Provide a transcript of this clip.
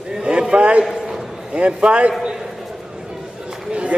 And fight. And fight.